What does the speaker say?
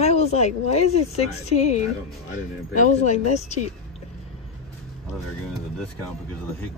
I was like, why is it 16? I don't know. I didn't even pay I was like, that's cheap. I thought they were giving us a discount because of the